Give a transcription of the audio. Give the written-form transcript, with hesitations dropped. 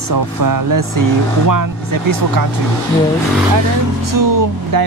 Of let's say, one, it's a peaceful country. Yes. And then two,